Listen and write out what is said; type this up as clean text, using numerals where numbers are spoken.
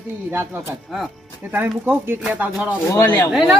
રાત વખત. હા. તે તમે હું કહું કેક લેતા આવજો, હાલો આપણે. ઓવે લે, લઈ.